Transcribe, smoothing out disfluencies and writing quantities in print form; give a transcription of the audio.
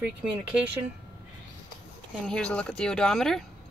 Free communication. And here's a look at the odometer.